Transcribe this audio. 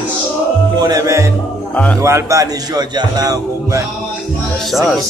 Ou konnen, man. Nou Albany, Georgia la, ou konprann. Se.